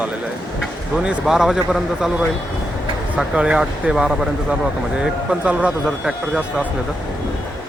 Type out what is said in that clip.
आलेलं आहे. दोन्ही 12 वाजेपर्यंत चालू राहील. सकाळी 8 ते 12पर्यंत चालू राहतं, म्हणजे एक पण चालू राहतं जर ट्रॅक्टर जास्त असले तर.